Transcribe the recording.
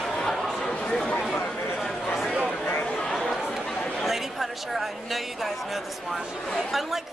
Lady Punisher, I know you guys know this one. Unlike